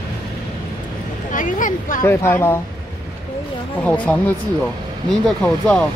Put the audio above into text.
可以拍吗？可以啊。哦，好长的字哦。您的口罩。